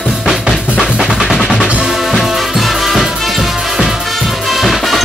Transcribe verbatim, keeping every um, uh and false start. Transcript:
(no speech)